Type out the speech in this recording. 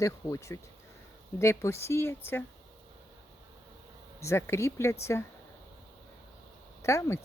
Де хочуть, де посіяться, закріпляться, там і.